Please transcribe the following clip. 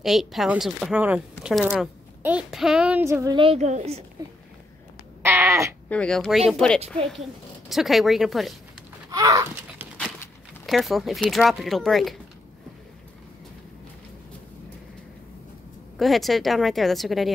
8 pounds of, hold on, turn it around. 8 pounds of Legos. Ah! There we go. Where are you going to put it? Breaking. It's okay. Where are you going to put it? Ah! Careful. If you drop it, it'll break. Go ahead, set it down right there. That's a good idea.